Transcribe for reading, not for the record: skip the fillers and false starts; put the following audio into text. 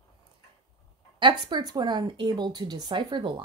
Experts were unable to decipher the